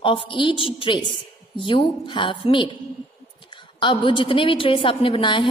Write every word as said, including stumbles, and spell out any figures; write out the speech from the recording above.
Of each trace you have made. अब जितने भी ट्रेस आपने बनाए हैं।